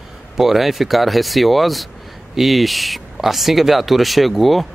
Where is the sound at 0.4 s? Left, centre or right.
Centre.